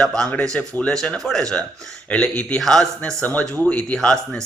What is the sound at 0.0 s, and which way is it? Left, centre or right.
Speech, centre.